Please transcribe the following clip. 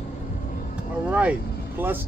All right, plus